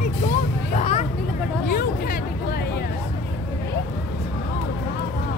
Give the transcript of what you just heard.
Go back. You can play it.